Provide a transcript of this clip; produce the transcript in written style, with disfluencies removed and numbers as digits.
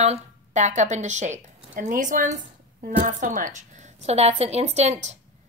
Back up into shape. And these ones, not so much. So that's an instant.